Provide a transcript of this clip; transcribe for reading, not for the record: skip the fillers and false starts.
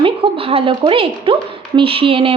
আমি খুব ভালো করে একটু মিশিয়ে নেব।